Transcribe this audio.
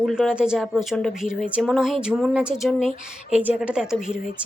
উল্টোরথে যা প্রচণ্ড ভিড় হয়েছে, মনে হয় ঝুমুর নাচের জন্যেই এই জায়গাটাতে এত ভিড় হয়েছে।